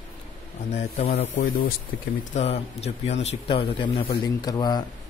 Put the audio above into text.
અને તમારા કોઈ દોસ્ત કે મિત્ર જો પિયાનો શીખતા હોય તો તેમને પણ લિંક કરવા.